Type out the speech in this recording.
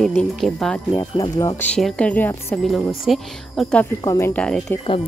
दिन के बाद मैं अपना ब्लॉग शेयर कर रही हूँ आप सभी लोगों से। और काफ़ी कमेंट आ रहे थे कब।